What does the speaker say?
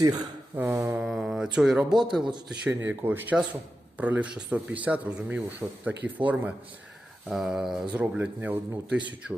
Цієї роботи, от в течение якогось часу, проливши 150, розумів, що такі форми зроблять не одну тисячу.